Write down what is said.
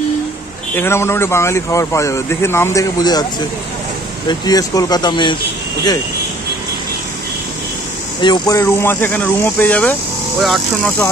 এখানে মোটামুটি বাঙালি খাবার পাওয়া যাবে, দেখে নাম দেখে বোঝা যাচ্ছে। এই TS Kolkata mess, ওকে। এই উপরে রুম আছে, এখানে রুমও পেয়ে যাবে ওই 800 900।